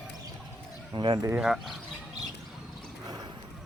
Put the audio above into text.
โรงเรียนดีฮะ